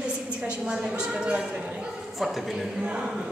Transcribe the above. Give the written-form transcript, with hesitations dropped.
Te simți ca și marele câștigător al premiului? Foarte bine.